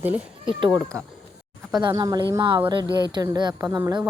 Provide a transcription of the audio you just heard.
ഇതിൽ ഇട്ട് കൊടുക്കാം. അപ്പോൾ അതാ നമ്മൾ ഈ മാവ് റെഡി ആയിട്ടുണ്ട്. അപ്പോൾ നമ്മൾ